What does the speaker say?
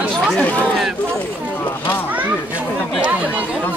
Aha, tu jest.